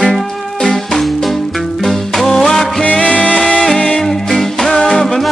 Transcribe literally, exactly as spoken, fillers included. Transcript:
Oh, I can't love another.